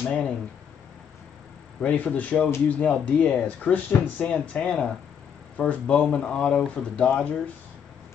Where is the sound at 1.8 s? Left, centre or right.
Left.